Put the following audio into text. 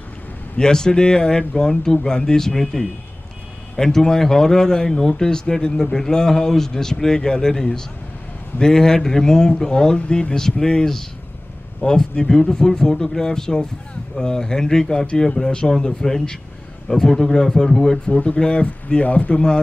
Yesterday I had gone to Gandhi Smriti, and to my horror I noticed that in the Birla House display galleries they had removed all the displays of the beautiful photographs of Henri Cartier-Bresson, the French photographer who had photographed the aftermath.